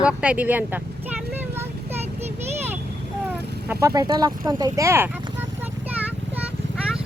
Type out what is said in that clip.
ಹೋಗ್ತಾ ಇದೀವಿ ಅಂತ. ಹೋಗ್ತಾ ಇದ್ದೀವಿ. ಅಪ್ಪ ಪೆಟ್ರೋಲ್ ಹಾಕ್ಸ್ಕೊಂತೈತೆ. ಅಪ್ಪ ಪಟ್ಟ.